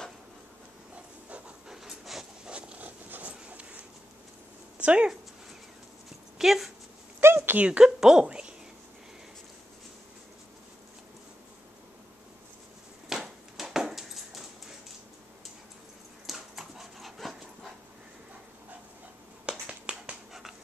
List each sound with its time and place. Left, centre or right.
1.7 s dog: centre
2.5 s a sound: centre
3.1 s dog: right
4.7 s speech: centre
6.3 s speech: centre
7.2 s a sound: right
7.6 s a woman's voice: centre
13.1 s a sound: centre
16.3 s dog: centre
19.4 s finger snapping: centre